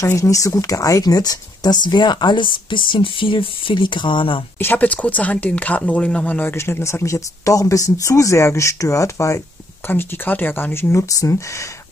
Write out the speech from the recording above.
Wahrscheinlich nicht so gut geeignet. Das wäre alles bisschen viel filigraner. Ich habe jetzt kurzerhand den Kartenrohling nochmal neu geschnitten. Das hat mich jetzt doch ein bisschen zu sehr gestört, weil kann ich die Karte ja gar nicht nutzen.